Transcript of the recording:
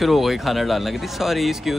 शुरू हो गई खाना डालना, कहती सॉरी एक्सक्यूज।